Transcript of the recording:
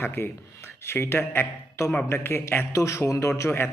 থাকে, সেইটা একদম আপনাকে এত সৌন্দর্য, এত।